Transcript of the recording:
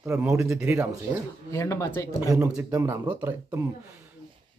तर माउन्टेन चाहिँ धेरै राम्रो छ यहाँ। हेर्नमा चाहिँ एकदम। हेर्नमा चाहिँ एकदम राम्रो, तर एकदम।